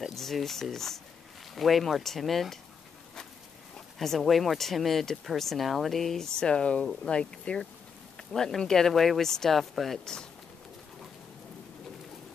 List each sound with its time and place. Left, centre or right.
0.1 s speech: centre
4.0 s speech: centre
8.3 s speech: centre